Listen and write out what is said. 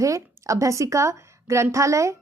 अभ्यासिका, ग्रंथालय.